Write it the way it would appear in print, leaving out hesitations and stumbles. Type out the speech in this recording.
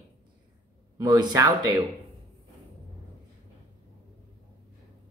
16 triệu.